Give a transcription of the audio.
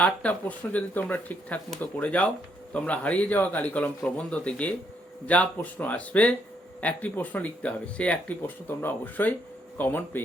4টা প্রশ্ন যদি তোমরা ঠিকঠাক মতো করে যাও, তোমরা হারিয়ে যাওয়া কালিকলম প্রবন্ধ থেকে যা প্রশ্ন আসবে, একটি প্রশ্ন লিখতে হবে, সেই একটি প্রশ্ন তোমরা অবশ্যই কমন পেয়ে।